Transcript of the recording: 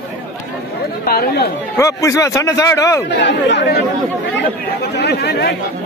ओ पुष्पा छन्न चढ हो।